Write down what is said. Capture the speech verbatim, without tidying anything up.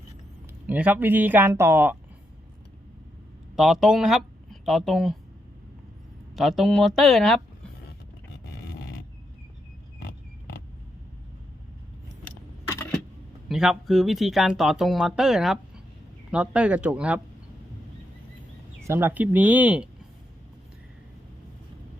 นี่ครับวิธีการต่อ ต่อตรงนะครับ ต่อตรง ต่อตรงมอเตอร์นะครับ นี่ครับคือวิธีการต่อตรงมอเตอร์นะครับ มอเตอร์กระจกนะครับ สำหรับคลิปนี้